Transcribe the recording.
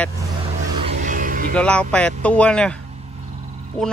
อีกราวๆ 8 ตัวเนี่ย